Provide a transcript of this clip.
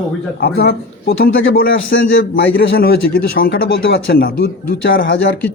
আপনারা প্রথম থেকে বলে আসছেন যে মাইগ্রেশন হয়েছে, কিন্তু সংখ্যাটা বলতে পারছেন না। 2-4 হাজার কি।